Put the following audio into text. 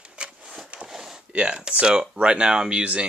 Yeah, so right now I'm using